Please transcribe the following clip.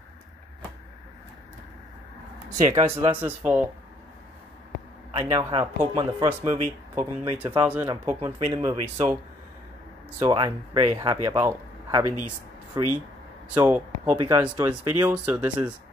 So yeah guys, so that's just for, I now have Pokemon the first movie, Pokemon the movie 2000, and Pokemon 3 the movie. So I'm very happy about having these three. So hope you guys enjoyed this video. So this is